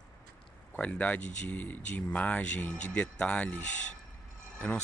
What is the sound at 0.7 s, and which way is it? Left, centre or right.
Speech, left.